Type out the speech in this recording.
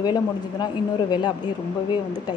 வேலை முடிஞ்சதுன்னா இன்னொரு வேலை அப்படியே ரொம்பவே வந்து.